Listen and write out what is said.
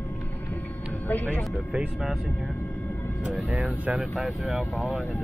There's the face mask in here. There's a hand sanitizer, alcohol, and.